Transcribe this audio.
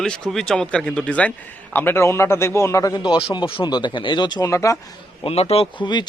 খুবই চমৎকার কিন্তু ডিজাইন। আমরা এটার ওড়নাটা দেখবো, ওড়নাটা কিন্তু অসম্ভব সুন্দর। দেখেন এই যে হচ্ছে ওড়নাটা, ওড়নাটাও খুবই।